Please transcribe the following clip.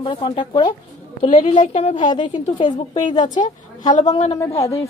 নাম্বারে কন্ট্যাক্ট করে। তো লেডি লাইক নামে ভাইয়াদের কিন্তু ফেসবুক পেজ আছে, হ্যালো বাংলা নামে ভাইয়াদের।